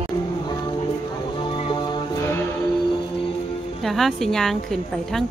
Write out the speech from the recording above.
เดี๋ยวเฮาสิย่างขึ้นไปทาง